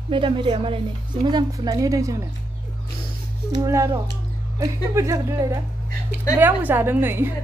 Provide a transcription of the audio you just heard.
Madam मेदाया मालाय नै जि मोजां खुरनानै होदों जोंनो। नुला र' बोरै जाखो दा। ओमफ्राय आंबो जादों नै।